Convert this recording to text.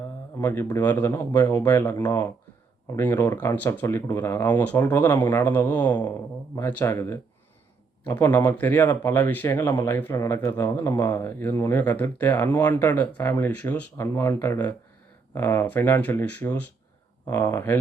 நமக்கு இப்படி வருதுன்னா உபய லக்னம் அப்படிங்கிற ஒரு கான்செப்ட் சொல்லி கொடுக்குறாங்க. அவங்க சொல்கிறதும் நமக்கு நடந்ததும் மேட்ச் ஆகுது. அப்போ நமக்கு தெரியாத பல விஷயங்கள் நம்ம லைஃப்பில் நடக்கிறத வந்து நம்ம இதன் மூலியம் கற்றுக்கிட்டு unwanted family issues, unwanted financial issues, health.